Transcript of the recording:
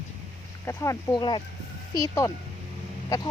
กระท้อนปลูกละสี่ต้น